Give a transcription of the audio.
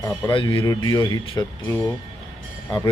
આપણા જ વિરોધીઓ, હિત શત્રુઓ આપણે.